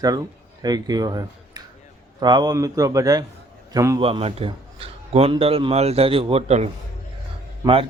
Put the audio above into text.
ચાલુ થઈ ગયો છે. તો આવો મિત્રો બધાય જમવા માટે, ગોંડલ માલધારી હોટલ.